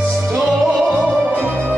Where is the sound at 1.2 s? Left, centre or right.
Right.